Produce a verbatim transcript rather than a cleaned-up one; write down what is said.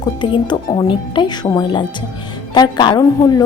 করতে কিন্তু অনেকটাই সময় লাগছে। তার কারণ হলো।